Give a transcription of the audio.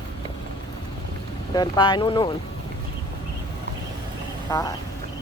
เดินไปนู่นนู่น ไป